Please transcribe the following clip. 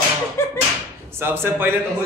सबसे पहले तो।